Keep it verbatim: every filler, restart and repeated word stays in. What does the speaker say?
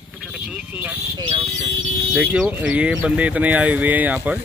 देखियो ये बंदे इतने आए हुए हैं यहाँ पर।